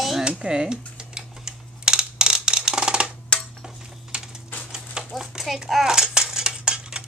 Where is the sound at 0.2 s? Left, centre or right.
Right.